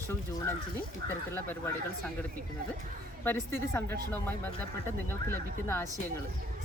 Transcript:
June 5-ന് ഇത്തരത്തിലുള്ള പരിപാടികൾ സംഘടിപ്പിക്കുന്നത്. പരിസ്ഥിതി സംരക്ഷണവുമായി ബന്ധപ്പെട്ട് നിങ്ങൾക്ക് ലഭിക്കുന്ന ആശയങ്ങൾ.